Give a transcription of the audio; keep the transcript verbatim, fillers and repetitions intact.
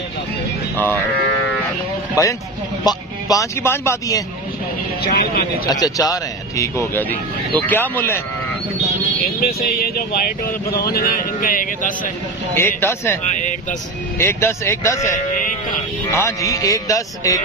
और भाईजान पा, पांच की पांच बात ही है? चार। अच्छा, चार हैं, ठीक हो गया जी। तो क्या मूल्य है? इनमें से ये जो व्हाइट और ब्राउन है ना, इनका एक दस है। एक दस है? हाँ, एक दस। एक दस, एक दस है। एक। हाँ जी, एक दस, एक।